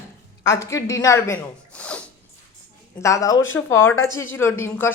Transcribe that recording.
আজকে dinner menu. দাদা অবশ্য পরোটা চেয়েছিল, ডিম।